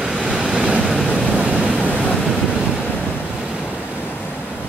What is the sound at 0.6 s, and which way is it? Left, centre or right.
Waves, right.